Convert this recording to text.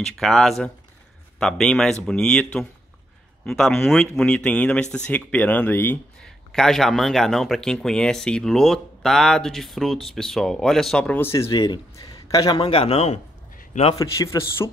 De casa, tá bem mais bonito. Não tá muito bonito ainda, mas tá se recuperando aí. Cajamanga anão, para quem conhece aí, lotado de frutos, pessoal. Olha só para vocês verem. Cajamanga anão, ele é uma frutífera super